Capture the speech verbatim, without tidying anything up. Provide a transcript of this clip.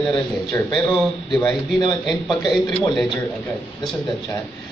General ledger. Pero, di ba, hindi naman, and pagka-entry mo, ledger agad. Nasundan siya.